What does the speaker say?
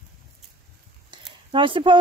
Now I suppose